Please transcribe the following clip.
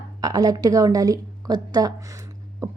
అలర్ట్గా ఉండాలి. కొత్త.